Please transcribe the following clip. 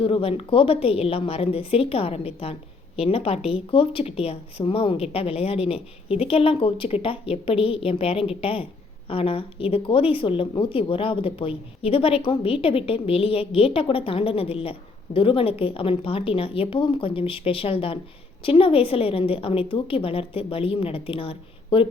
துருவன் கோபத்தை எல்லாம் மறந்து சிரிக்க ஆரம்பித்தான். என்ன பாட்டி கோவிச்சுக்கிட்டியா? சும்மா உன்கிட்ட விளையாடினேன். இதுக்கெல்லாம் கோவிச்சுக்கிட்டா எப்படி என் பேரங்கிட்ட? ஆனால் இது கோதை சொல்லும் 101வது பொய். இதுவரைக்கும் வீட்டை விட்டு வெளியே கேட்டை கூட தாண்டினதில்லை. துருவனுக்கு அவன் பாட்டினா எப்பவும் கொஞ்சம் ஸ்பெஷல் தான். சின்ன வயசுல இருந்து அவனை தூக்கி வளர்த்து வழியும் நடத்தினார். ஒரு